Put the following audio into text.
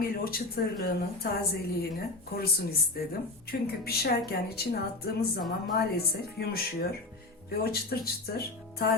O çıtırlığını, tazeliğini korusun istedim. Çünkü pişerken içine attığımız zaman maalesef yumuşuyor ve o çıtır çıtır.